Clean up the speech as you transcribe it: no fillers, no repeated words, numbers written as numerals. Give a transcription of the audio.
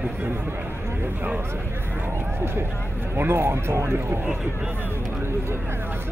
O no, Antonio?